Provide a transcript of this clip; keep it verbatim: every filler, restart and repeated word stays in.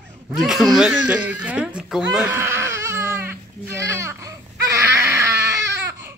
Die komt weg, kijk. Leuk, hè? Die komt weg. Ja, die gaan weg.